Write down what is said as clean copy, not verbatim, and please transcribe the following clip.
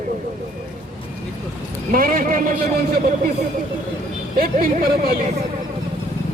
महाराष्ट्रामधले 232, एक टीम परत आली.